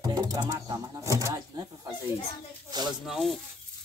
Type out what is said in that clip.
Para matar, mas na verdade não é para fazer isso. Elas não.